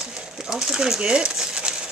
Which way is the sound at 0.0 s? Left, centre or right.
Centre.